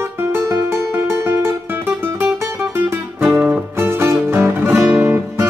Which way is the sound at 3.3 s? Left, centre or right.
Right.